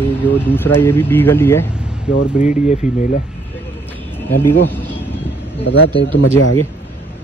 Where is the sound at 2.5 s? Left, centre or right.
Left.